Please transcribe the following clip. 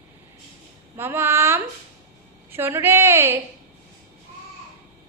মামাম, শোনু রে।